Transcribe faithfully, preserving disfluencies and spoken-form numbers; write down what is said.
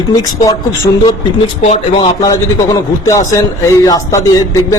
Picnic spot, খুব সুন্দর picnic spot. এবং আপনারা যদি কখনো ঘুরতে আসেন এই রাস্তা দিয়ে দেখবেন।